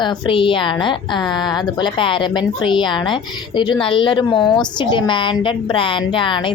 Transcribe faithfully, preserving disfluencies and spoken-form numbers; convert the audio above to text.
Free ആണ്, അതുപോലെ paraben free ആണ്. ഇതൊരു നല്ലൊരു മോസ്റ്റ് ഡിമാൻഡഡ് ബ്രാൻഡാണ്.